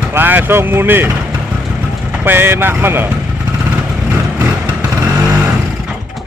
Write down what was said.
Langsung muni. Penak men.